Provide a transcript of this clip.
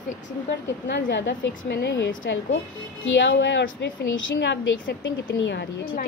Fixing पर कितना ज़्यादा फिक्स मैंने हेयर स्टाइल को किया हुआ है और उसमें फिनिशिंग आप देख सकते हैं कितनी आ रही है, ठीक है।